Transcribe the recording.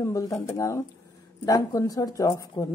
बोलता घालून डांकून सोडचें ऑफ करून.